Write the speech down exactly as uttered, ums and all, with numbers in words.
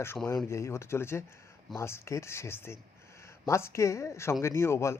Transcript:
সময় অনুযায়ী হতে চলেছে মাস্কের শেষ দিন। মাস্ককে সঙ্গে নিয়ে ওভাল।